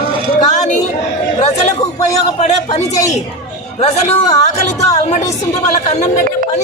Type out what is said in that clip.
కానీ ప్రజలకు ఉపయోగపడే పని చెయ్యి. ప్రజలు ఆకలితో అలమటిస్తుంటే వాళ్ళకి అన్నం పెట్టే పని.